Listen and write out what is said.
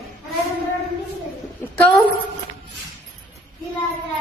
रडून रडून दिसलं. काऊन? तिला.